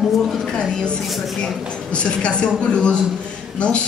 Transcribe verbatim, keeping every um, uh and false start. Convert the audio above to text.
Amor, todo carinho, assim, para que você ficasse orgulhoso, não.